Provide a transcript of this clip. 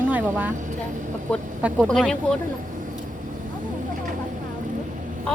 น้อยบ่วะ ใช่ปรากฏ ปรากฏน้อย ยังโพสต์นะ